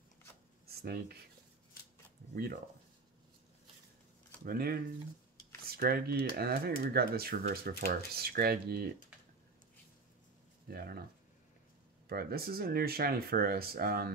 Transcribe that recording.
Snake, Weedle, Linoone, Scraggy, and I think we got this reverse before. Scraggy, yeah, I don't know. But this is a new shiny for us.